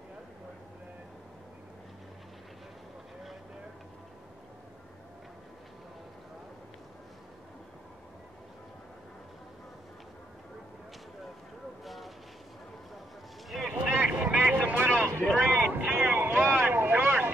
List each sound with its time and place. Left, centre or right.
11.8 s vehicle: centre
13.5 s boat: centre
13.9 s vehicle: right
15.3 s a sound: right